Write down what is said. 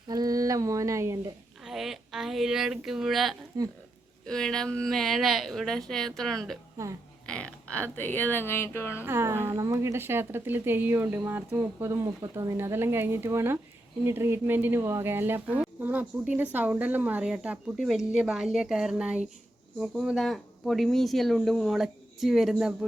നല്ല മോനായി എന്റെ. അതിലിടയ്ക്ക് ഇവിടെ മേലെ ഇവിടെ ക്ഷേത്രമുണ്ട്. ആ തെയ്യം കഴിഞ്ഞിട്ട് വേണം. ആ, നമുക്കിവിടെ ക്ഷേത്രത്തിൽ തെയ്യമുണ്ട് മാർച്ച് 30-ഉം 31-നും. അതെല്ലാം കഴിഞ്ഞിട്ട് വേണം ഇനി ട്രീറ്റ്മെൻറ്റിന് പോകാൻ, അല്ലേ? അപ്പോൾ നമ്മൾ അപ്പൂട്ടീന്റെ സൗണ്ടെല്ലാം മാറി കേട്ടോ. അപ്പൂട്ടി വലിയ ബാല്യക്കാരനായി. നോക്കുമ്പോൾ ഇതാ പൊടിമീശയെല്ലാം ഉണ്ട് മുളച്ച് വരുന്ന.